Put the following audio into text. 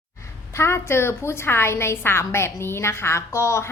ถ้าเจอผู้ชายใน 3 แบบนี้นะคะ ก็